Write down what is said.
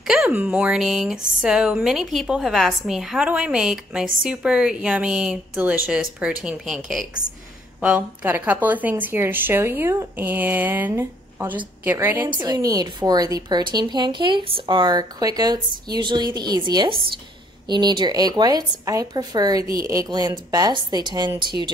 Good morning. So many people have asked me, how do I make my super yummy, delicious protein pancakes? Well, got a couple of things here to show you, and I'll just get right into it. You need for the protein pancakes are quick oats, usually the easiest. You need your egg whites. I prefer the Eggland's Best. They tend to